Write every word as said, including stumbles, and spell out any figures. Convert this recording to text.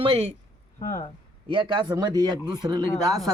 मै हा. एक असं मध्ये एक दुसरं लगेच असा.